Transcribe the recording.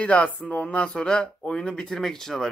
De aslında ondan sonra oyunu bitirmek için alabilir.